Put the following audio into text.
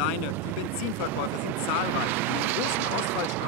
Alleine, die Benzinverkäufer sind zahlreich. Die großen Ausfallstraßen.